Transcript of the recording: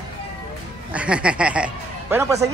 Bueno, pues ahí.